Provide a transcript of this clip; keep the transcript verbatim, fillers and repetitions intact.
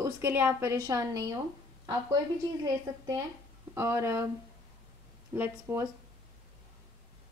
उसके लिए आप परेशान नहीं हो, आप कोई भी चीज़ ले सकते हैं। और let's suppose.